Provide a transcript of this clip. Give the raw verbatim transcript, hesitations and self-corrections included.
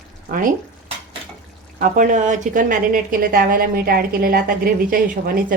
आणि आपण chicken marinate केलं त्यावेळेला मीठ ॲड केलेलं, आता ग्रेव्हीच्या हिशोबाने.